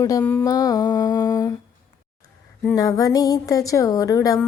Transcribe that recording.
నవనీత చోరుడమ్మా.